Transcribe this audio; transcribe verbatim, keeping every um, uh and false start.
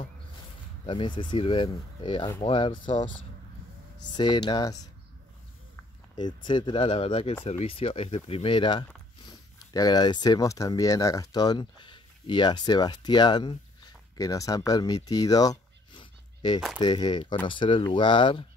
También se sirven eh, almuerzos, cenas, etcétera. La verdad que el servicio es de primera. Le agradecemos también a Gastón y a Sebastián que nos han permitido este, conocer el lugar.